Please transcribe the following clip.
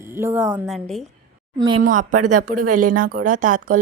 ఫుల్గా ఉందండి. మేము అప్పటిదప్పుడు వెళ్ళినా కూడా తాత్కాల్.